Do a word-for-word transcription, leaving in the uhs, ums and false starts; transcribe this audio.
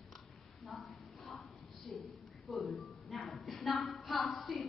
Not possible now. Not possible.